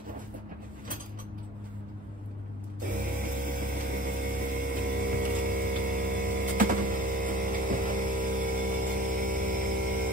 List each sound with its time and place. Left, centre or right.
3.0 s vehicle: right